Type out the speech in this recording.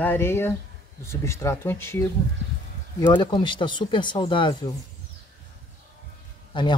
Areia do substrato antigo. E olha como está super saudável a minha